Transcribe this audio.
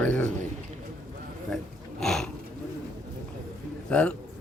Sir.